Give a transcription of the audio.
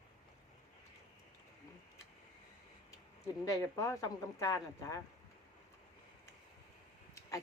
กินได้เฉพาะส่ำกำการน่ะจ้า